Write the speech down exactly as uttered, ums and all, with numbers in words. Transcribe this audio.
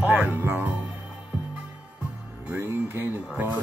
That long. Rain came and